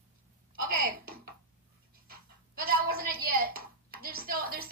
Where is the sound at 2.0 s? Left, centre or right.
Right.